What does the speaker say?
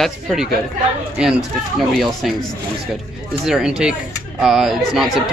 That's pretty good. And if nobody else hangs, then it's good. This is our intake. It's not zip.